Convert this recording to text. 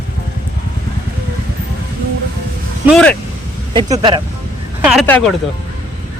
100. തെറ്റുത്തരം. അടുത്താ കൊടുത്തു.